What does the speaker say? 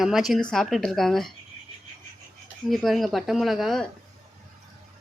அம்மாச்சி வந்து சாப்பிட்டுட்டு இருக்காங்க. இங்கே பாருங்கள், பட்டை மிளகா.